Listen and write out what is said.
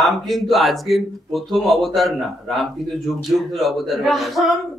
রাম কিন্তু আজকে প্রথম অবতার না, রাম কিন্তু যুগ যুগ ধরে অবতার। রাম।